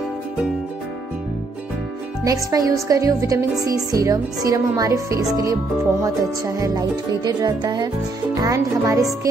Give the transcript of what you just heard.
Next मैं use कर रही हूँ vitamin C serum. Serum हमारे फेस के लिए बहुत अच्छा है, लाइट वेटेड रहता है एंड हमारे स्किन।